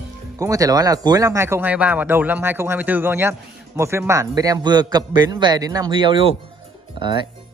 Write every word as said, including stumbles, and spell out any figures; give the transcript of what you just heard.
Cũng có thể nói là cuối năm hai không hai ba và đầu năm hai không hai tư các bác nhé. Một phiên bản bên em vừa cập bến về đến Nam Huy Audio. Đấy.